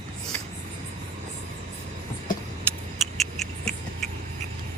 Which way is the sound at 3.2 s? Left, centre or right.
Centre.